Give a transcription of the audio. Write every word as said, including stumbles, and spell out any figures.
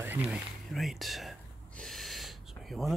Anyway, right. So we get one.